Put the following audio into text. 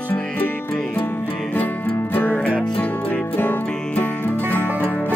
Sleeping in, perhaps you'll leap for me.